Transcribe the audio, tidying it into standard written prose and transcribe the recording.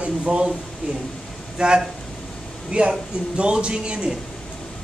Involved in, that we are indulging in it.